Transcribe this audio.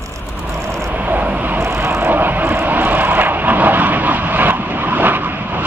(no speech)